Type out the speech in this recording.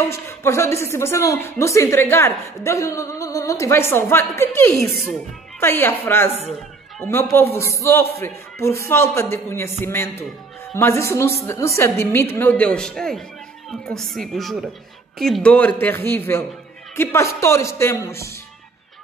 O pastor disse, se você não se entregar, Deus não te vai salvar. O que é isso? Está aí a frase. O meu povo sofre por falta de conhecimento. Mas isso não se admite, meu Deus. Ei, não consigo, jura. Que dor terrível. Que pastores temos.